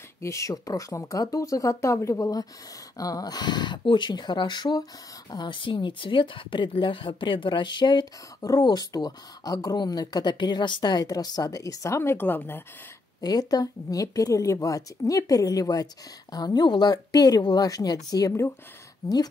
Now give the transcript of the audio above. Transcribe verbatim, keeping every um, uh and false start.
Еще в прошлом году заготавливала. Очень хорошо синий цвет предвращает росту огромный, когда перерастает рассада. И самое главное, это не переливать. Не переливать, не перевлажнять землю. Ни в